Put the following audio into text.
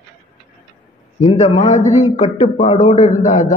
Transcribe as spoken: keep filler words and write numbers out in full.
இந்த மாதிரி கட்டுப்பாடோடு இருந்தால் தான்.